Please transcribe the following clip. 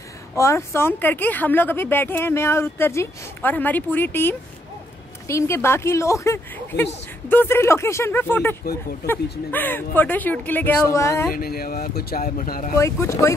और सॉन्ग करके हम लोग अभी बैठे हैं, मैं और उत्तर जी और हमारी पूरी टीम के बाकी लोग दूसरी लोकेशन पे कोई फोटो खींचने गया हुआ, फोटो शूट के लिए गया हुआ है, लेने गया हुआ, कोई चाय बना रहा है, कोई कुछ कोई।